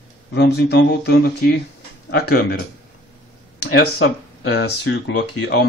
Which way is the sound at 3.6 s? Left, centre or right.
Left.